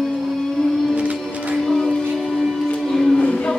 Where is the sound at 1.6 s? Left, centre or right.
Centre.